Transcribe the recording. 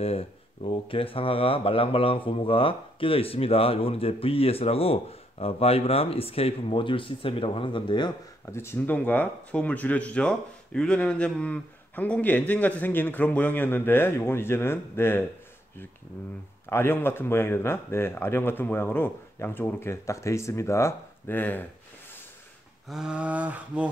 네, 이렇게 상하가 말랑말랑한 고무가 끼어져 있습니다. 요거는 이제 VES라고 Vibram Escape Module System이라고 하는 건데요. 아주 진동과 소음을 줄여주죠. 요전에는 이제 항공기 엔진 같이 생긴 그런 모형이었는데 요건 이제는 네, 아령 같은 모양이 되나? 네, 아령 같은 모양으로 양쪽으로 이렇게 딱 돼 있습니다. 네. 아, 뭐.